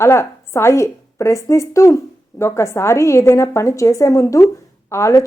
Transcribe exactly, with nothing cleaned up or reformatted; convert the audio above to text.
అలా సాయి ప్రశ్నిస్తూ, ఒక్కసారి ఏదైనా పని చేసే ముందు ఆలోచి.